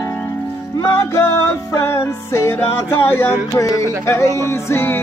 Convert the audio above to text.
My girlfriend said that I am crazy.